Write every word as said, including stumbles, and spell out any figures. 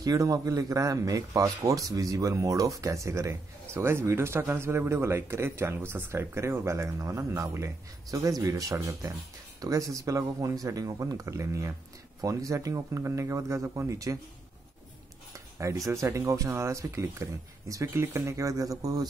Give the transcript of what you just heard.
Video में आपके लेकर आए हैं make passcodes visible mode off कैसे करें। So guys video start करने से पहले वीडियो को लाइक करें, चैनल को सब्सक्राइब करें और बेल आइकन दबाना ना भूलें। So guys video start करते हैं। तो गाइस सबसे पहले आपको फोन की सेटिंग ओपन कर लेनी है। फोन की सेटिंग ओपन करने के बाद गाइस आपको नीचे एडिशनल सेटिंग का ऑप्शन आ रहा है, इस पर क्लिक करें। इस पर क्लिक करने के बाद गाइस आपको।